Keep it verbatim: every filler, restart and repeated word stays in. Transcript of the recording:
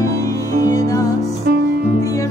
Vidas.